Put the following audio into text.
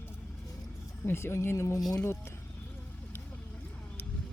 Yung si Onion namumulot.